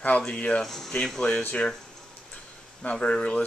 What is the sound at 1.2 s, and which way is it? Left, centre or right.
Speech, left.